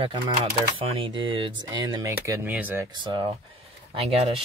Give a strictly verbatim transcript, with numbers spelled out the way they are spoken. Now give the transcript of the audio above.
Check them out. They're funny dudes, and they make good music, so I gotta